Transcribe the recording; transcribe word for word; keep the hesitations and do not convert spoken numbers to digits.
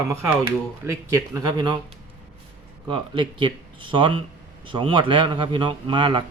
มาเข้าอยู่เลขเจ็ดนะครับพี่น้อง ก็เลขเจ็ดซ้อนสองงวดแล้วนะครับ พี่น้องมาหลัก